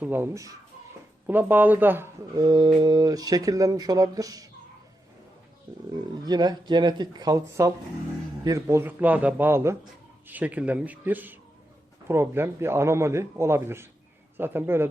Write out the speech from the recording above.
Kullanılmış. Buna bağlı da şekillenmiş olabilir. Yine genetik kalıtsal bir bozukluğa da bağlı şekillenmiş bir problem, bir anomali olabilir. Zaten böyle.